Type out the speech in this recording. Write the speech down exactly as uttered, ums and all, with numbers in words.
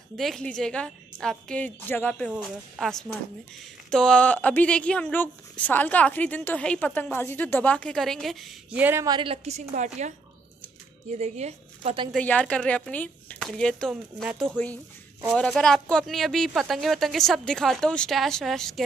देख लीजिएगा, आपके जगह पे होगा आसमान में। तो अभी देखिए हम लोग साल का आखिरी दिन तो है ही, पतंगबाजी तो दबा के करेंगे। ये रहे हमारे लक्की सिंह भाटिया, ये देखिए पतंग तैयार कर रहे हैं अपनी। और ये तो मैं तो हुई। और अगर आपको अपनी अभी पतंगे वतंगे सब दिखाता हूँ, स्टैश वैश।